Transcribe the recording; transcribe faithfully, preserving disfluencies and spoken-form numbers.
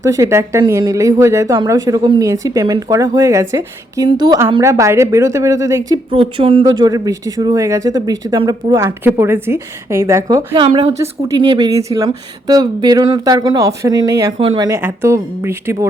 তো সেটা একটা নিয়ে নিলেই হয়ে যায়। তো আমরাও সেরকম নিয়েছি, পেমেন্ট করা হয়ে গেছে। কিন্তু আমরা বাইরে বেরোতে বেরোতে দেখছি প্রচণ্ড জোরে বৃষ্টি শুরু হয়ে গেছে। তো বৃষ্টিতে আমরা পুরো আটকে পড়েছি। এই দেখো, আমরা হচ্ছে স্কুটি নিয়ে বেরিয়েছিলাম, তো বেরোনোর তার কোনো অপশানই নেই এখন, মানে এত বৃষ্টি পড়।